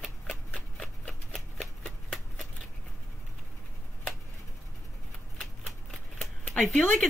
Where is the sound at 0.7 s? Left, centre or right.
Centre.